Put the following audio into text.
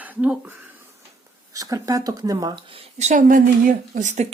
Ну, шкарпеток нема. І ще в мене є ось такі.